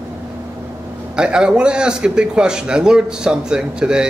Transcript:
I want to ask a big question. I learned something today.